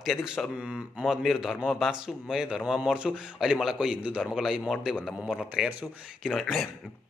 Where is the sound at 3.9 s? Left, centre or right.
Right.